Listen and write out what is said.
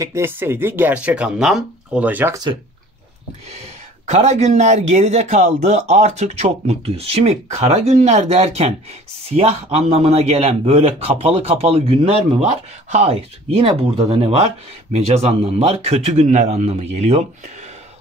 Gerçekleşseydi gerçek anlam olacaktı. Kara günler geride kaldı, artık çok mutluyuz. Şimdi kara günler derken siyah anlamına gelen böyle kapalı kapalı günler mi var? Hayır. Yine burada da ne var? Mecaz anlam var. Kötü günler anlamı geliyor.